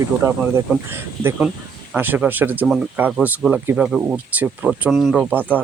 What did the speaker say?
ভিডিওটা আপনারা দেখুন। দেখুন আশেপাশের যেমন কাগজগুলো কিভাবে উড়ছে, প্রচণ্ড বাতাস।